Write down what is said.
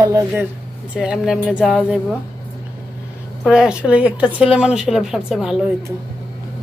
আলাদের যে এমনি এমনি যাওয়া যাইব। পরে আসলে একটা ছেলে মানুষ হলে সবচেয়ে ভালো হইতো।